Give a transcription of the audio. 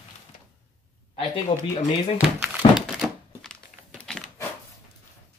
I think will be amazing.